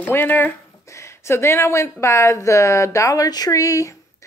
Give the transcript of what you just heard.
Winter. So then I went by the Dollar Tree.